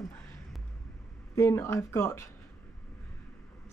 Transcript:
Then I've got